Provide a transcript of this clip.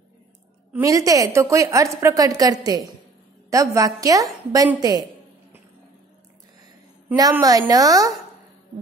मिलते तो कोई अर्थ प्रकट करते, तब वाक्य बनते। नमन।